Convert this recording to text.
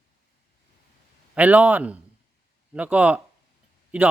ไอรอน แล้วก็ อีดอก